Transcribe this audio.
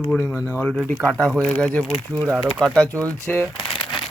পরিমাণে অলরেডি কাটা হয়ে গেছে প্রচুর, আরও কাটা চলছে।